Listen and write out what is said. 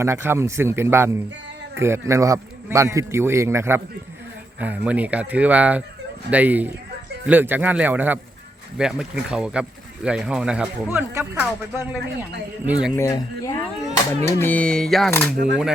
นาค่ำซึ่งเป็นบ้านเกิดแม่นบ่ครับ บ้านพี่ติ๋วเองนะครับ เมื่อนี้ก็ถือว่าได้ เลิกจากงานแล้วนะครับ แวะมากินข้าวกับเอื้อยเฮานะครับ ผม พุ่นกับเข่าวไปเบิ่งเลยมีหยัง มีอย่างแน่ วันนี้มีย่างหมูนะ